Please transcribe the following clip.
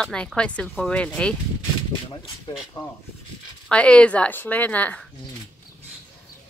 Aren't they? Quite simple, really. They make the spare part. It is actually, isn't it? Mm.